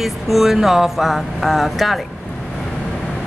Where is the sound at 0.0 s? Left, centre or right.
Centre.